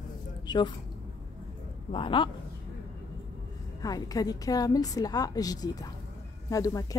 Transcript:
شوفوا voilà، هاي هذه كامل سلعه جديدة، هادو ما.